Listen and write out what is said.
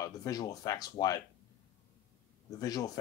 The visual effects